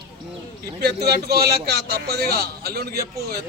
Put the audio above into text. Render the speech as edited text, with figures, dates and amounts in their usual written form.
ఇప్పుడు ఎత్తు కట్టుకోవాలక్క, తప్పదిగా. అల్లునికి చెప్పు.